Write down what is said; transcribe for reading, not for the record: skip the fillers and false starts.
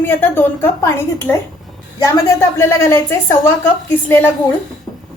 मी आता 2 कप पाणी घेतलंय. यामध्ये आता आपल्याला घालायचंय 1.25 कप किसलेला गूळ.